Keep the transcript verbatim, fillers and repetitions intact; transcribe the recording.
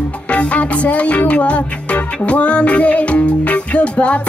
I tell you what, one day the